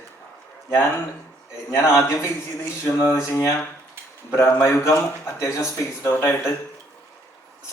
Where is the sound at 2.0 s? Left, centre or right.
Left.